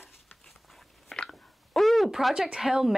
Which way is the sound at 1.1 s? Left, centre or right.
Centre.